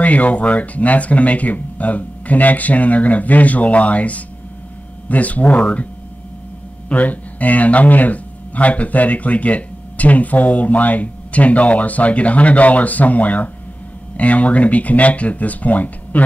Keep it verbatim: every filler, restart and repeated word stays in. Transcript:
Over it, and that's going to make a, a connection, and they're going to visualize this word. Right. And I'm going to hypothetically get tenfold my ten dollars, so I get a hundred dollars somewhere, and we're going to be connected at this point. Right.